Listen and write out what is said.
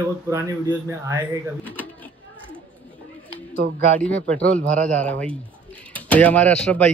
बहुत पुराने वीडियोस में आए हैं कभी। तो गाड़ी में पेट्रोल भरा जा रहा है भाई। तो ये हमारे अशरफ भाई।